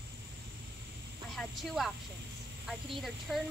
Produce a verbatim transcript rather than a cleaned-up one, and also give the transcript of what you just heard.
I had two options. I could either turn